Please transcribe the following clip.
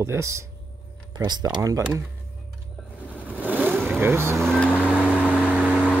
This, press the on button. There it goes.